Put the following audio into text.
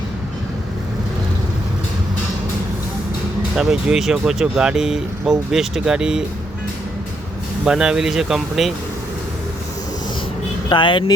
તમે જોઈ શકો છો, ગાડી બહુ બેસ્ટ ગાડી બનાવેલી છે કંપની. ટાયરની.